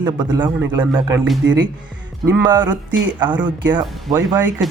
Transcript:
ಬದಲಾವಣೆಗಳನ್ನು ಕಾಣಲಿದ್ದೀರಿ. ನಿಮ್ಮ ವೃತ್ತಿ, ಆರೋಗ್ಯ, ವೈವಾಹಿಕ.